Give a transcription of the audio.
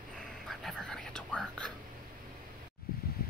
I'm never gonna get to work.